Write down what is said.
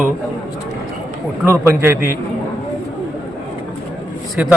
Utluru panchayat Sita.